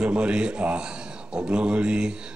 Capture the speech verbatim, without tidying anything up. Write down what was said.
Dohromady a obnovili.